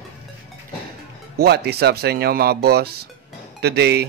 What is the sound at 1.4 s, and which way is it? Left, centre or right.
A man's voice, right.